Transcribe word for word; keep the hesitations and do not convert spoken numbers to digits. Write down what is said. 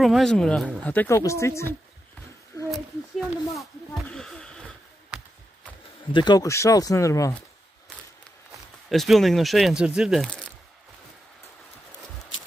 Prom aizmugurā. A te kaut kas cits ir. Te kaut kas šalts nenormāli. Es pilnīgi no šejienes varu dzirdēt.